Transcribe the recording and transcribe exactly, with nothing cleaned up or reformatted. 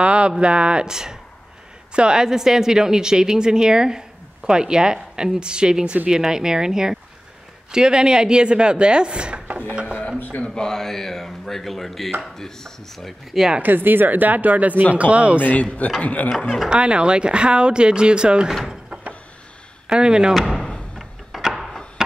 Love that. So as it stands, we don't need shavings in here quite yet, and shavings would be a nightmare in here. Do you have any ideas about this? Yeah, I'm just gonna buy a um, regular gate. This is like... Yeah, because these are, that door doesn't even close. Homemade thing. I don't know. I know, like how did you, so, I don't even know.